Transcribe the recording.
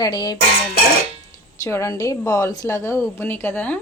Ready అయిపోయిందండి. చూడండి, balls లాగా ఉబ్బుని కదా.